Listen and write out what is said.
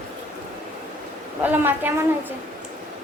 বলো মা, কেমন হয়েছে?